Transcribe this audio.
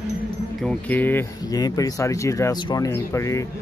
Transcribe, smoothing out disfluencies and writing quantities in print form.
क्योंकि यहीं पर ही सारी चीज़, रेस्टोरेंट यहीं पर ही।